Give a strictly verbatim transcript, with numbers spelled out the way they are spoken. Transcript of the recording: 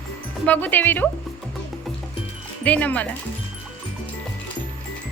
बघू ते वीरू, दे ना मला.